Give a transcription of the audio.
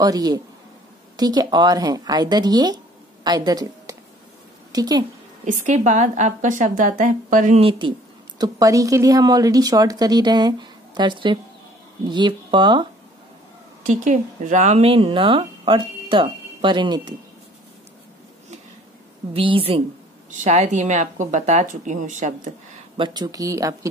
और ये, ठीक है, और हैं, आइदर ये आइदर it, ठीक है। इसके बाद आपका शब्द आता है परिणति। तो परी के लिए हम ऑलरेडी शॉर्ट कर ही रहे हैं, थर्ड पे ये प, ठीक है, रा में न और त, परिणति। वीजिंग, शायद ये मैं आपको बता चुकी हूँ शब्द, बच्चों की आपकी।